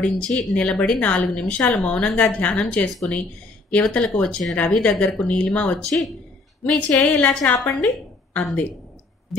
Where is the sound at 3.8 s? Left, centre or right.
Centre.